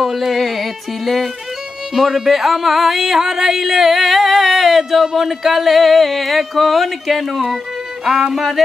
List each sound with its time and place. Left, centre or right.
0.0 s speech: centre
2.0 s speech: centre
8.0 s music: centre
8.6 s speech: centre